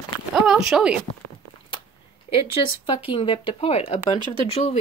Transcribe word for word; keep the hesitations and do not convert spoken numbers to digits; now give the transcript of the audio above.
Oh, I'll show you. It just fucking ripped apart. A bunch of the jewelry.